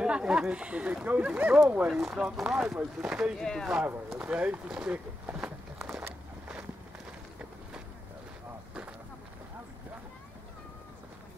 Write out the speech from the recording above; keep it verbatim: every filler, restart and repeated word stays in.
If it, if it goes your way, it's not the right way, so change it to my way, okay? Just pick it.